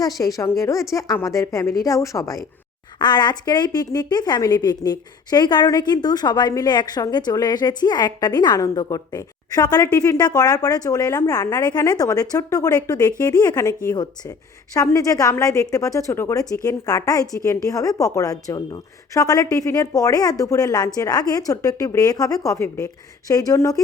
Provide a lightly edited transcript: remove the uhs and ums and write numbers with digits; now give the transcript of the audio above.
আর সেই সঙ্গে রয়েছে আমাদের ফ্যামিলিরাও সবাই। আর আজকের এই পিকনিকটি ফ্যামিলি পিকনিক, সেই কারণে কিন্তু সবাই মিলে একসঙ্গে চলে এসেছি একটা দিন আনন্দ করতে। সকালে টিফিনটা করার পরে চলে এলাম রান্নার এখানে। তোমাদের ছোট্ট করে একটু দেখিয়ে দিই এখানে কি হচ্ছে। সামনে যে গামলায় দেখতে পাচ্ছ ছোট করে চিকেন কাটা, এই চিকেনটি হবে পকোড়ার জন্য। সকালে টিফিনের পরে আর দুপুরের লাঞ্চের আগে ছোট্ট একটি ব্রেক হবে, কফি ব্রেক। সেই জন্য।